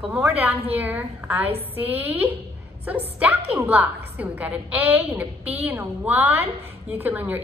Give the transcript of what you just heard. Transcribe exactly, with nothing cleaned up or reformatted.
More down here, I see some stacking blocks. And we've got an A and a B and a one. You can learn your